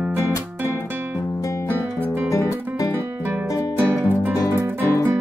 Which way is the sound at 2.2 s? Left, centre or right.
Left.